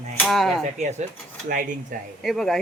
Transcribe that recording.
नाही, त्यासाठी असं स्लायडिंगचं आहे. हे बघा.